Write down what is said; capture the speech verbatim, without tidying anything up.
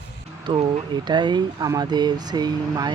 তো এটাই আমাদের সেই মায়ের।